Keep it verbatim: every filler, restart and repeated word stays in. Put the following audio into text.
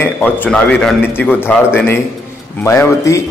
और चुनावी रणनीति को धार देने मायावती।